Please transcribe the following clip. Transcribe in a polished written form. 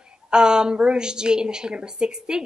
Rouge G in the shade number 60.